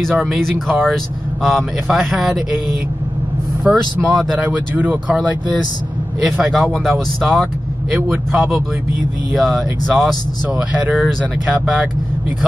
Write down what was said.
These are amazing cars. If I had a first mod that I would do to a car like this, if I got one that was stock, it would probably be the exhaust, so headers and a catback, because